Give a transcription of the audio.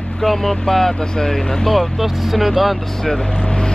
Hakkaamaan päätä seinään. Toivottavasti se nyt antaisi sieltä.